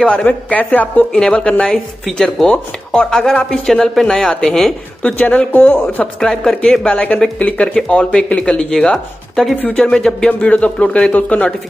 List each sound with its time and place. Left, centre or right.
0.0 s speech: left
1.1 s speech: left
2.1 s speech: centre
2.4 s speech: centre
5.0 s speech: left
6.1 s speech: centre
6.8 s speech: left